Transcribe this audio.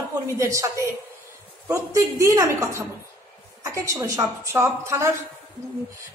কর্মীদের সাথে প্রত্যেক দিন আমি কথা বলি, এক এক সময় সব থানার।